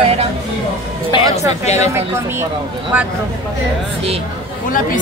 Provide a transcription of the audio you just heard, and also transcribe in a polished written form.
Eran 8 que yo me comí 4. Sí. Una.